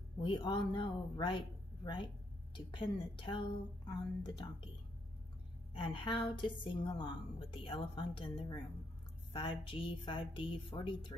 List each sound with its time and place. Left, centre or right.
0.2 s speech: centre
2.5 s speech: centre
5.8 s a woman's voice: centre